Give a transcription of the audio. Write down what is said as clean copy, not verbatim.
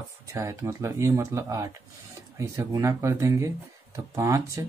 पूछा है, तो मतलब ये मतलब 8, इसे गुना कर देंगे तो 5।